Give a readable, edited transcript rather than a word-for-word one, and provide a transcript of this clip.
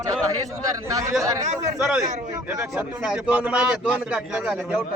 हेच उदाहरण, ताजं उदाहरण. सरळ आहे. त्यापेक्षा तुम्ही ते 2 महिने दोन घटना झाल्या.